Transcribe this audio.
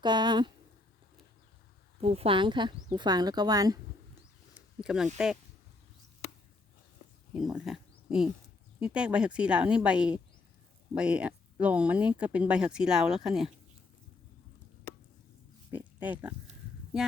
ก็ ปูฟางค่ะ ปูฟางแล้วก็ว่าน นี่กำลังแตก เห็นหมดค่ะ นี่แตกใบผักชีลาวนี่ใบ รองมันนี่ก็เป็นใบผักชีลาวแล้วค่ะเนี่ย แตกแล้ว